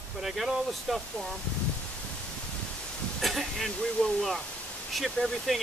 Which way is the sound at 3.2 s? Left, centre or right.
Centre.